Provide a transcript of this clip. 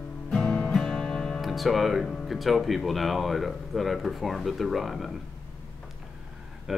And so I can tell people now that I performed at the Ryman.